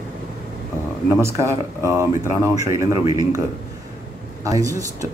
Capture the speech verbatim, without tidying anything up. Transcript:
नमस्कार मित्रांनो, हांव शैलेंद्र वेलिंगकर. I just.